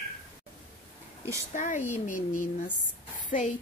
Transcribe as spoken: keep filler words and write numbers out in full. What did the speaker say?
Está aí, meninas, feito.